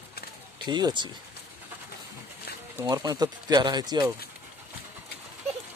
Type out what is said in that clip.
ଠିକ୍ ଅଛି, ତୁମର ପାଇଁ ତ ତିଆରି ହେଇଛି ଆଉ।